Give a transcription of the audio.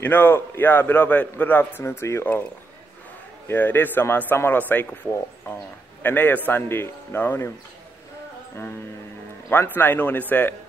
Yeah, beloved, good afternoon to you all. Yeah, this is man Samuel Osei Kuffour. And then Sunday. Now, one thing I know is that.